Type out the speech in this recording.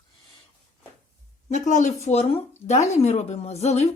Наклали форму, далі ми робимо заливку.